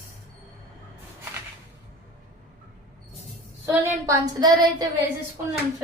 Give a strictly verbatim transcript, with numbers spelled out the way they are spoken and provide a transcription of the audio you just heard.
So నేను పంచదార అయితే వేసేసుకున్నాను.